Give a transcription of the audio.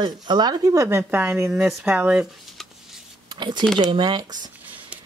A lot of people have been finding this palette at TJ Maxx.